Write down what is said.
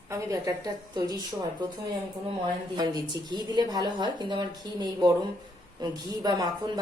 আমি ব্যাটারটা তৈরির সময় প্রথমে আমি কোনো ময়ান দিচ্ছি। ঘি দিলে ভালো হয়, কিন্তু আমার ঘি নেই। গরম ঘি বা মাখন।